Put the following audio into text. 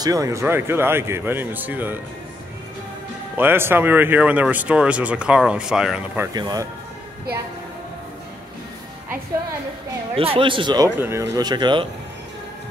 Ceiling is right. Good eye, Gabe. I didn't even see that. Last time we were here when there were stores, there was a car on fire in the parking lot. Yeah. I still don't understand. This place is open. You want to go check it out?